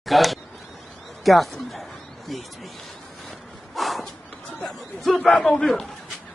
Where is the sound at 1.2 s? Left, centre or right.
Centre.